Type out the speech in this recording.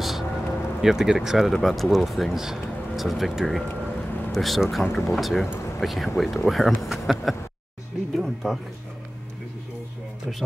You have to get excited about the little things. It says victory. They're so comfortable too. I can't wait to wear them. What are you doing, Puck? There's